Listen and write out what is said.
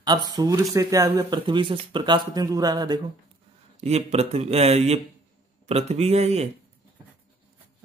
अब सूर्य से क्या हुआ, पृथ्वी से प्रकाश कितनी दूर आ रहा है, देखो ये पृथ्वी है ये।